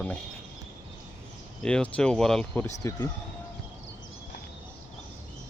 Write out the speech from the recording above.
এ হচ্ছে ওভারঅল পরিস্থিতি।